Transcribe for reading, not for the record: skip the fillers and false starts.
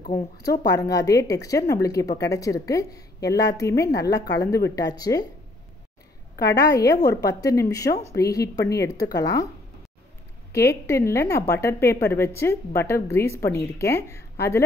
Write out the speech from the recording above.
So பாருங்கள், அதே texture நம்மளுக்கு இப்போ கிடச்சிருக்கு. எல்லாத்தையுமே நல்லா கலந்து விட்டாச்சு. கடாயை ஒரு 10 நிமிஷம் ப்ரீஹீட் பண்ணி எடுத்துக்கலாம். கேக் டின்னில் நான் பட்டர் பேப்பர் வச்சு பட்டர் க்ரீஸ் பண்ணியிருக்கேன். அதில்